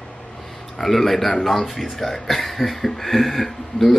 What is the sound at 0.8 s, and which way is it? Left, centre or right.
Speech, centre.